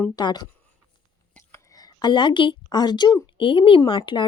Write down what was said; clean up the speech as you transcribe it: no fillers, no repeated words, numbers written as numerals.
ఉంటాడు. అలాగే అర్జున్ ఏమీ మాట్లాడు.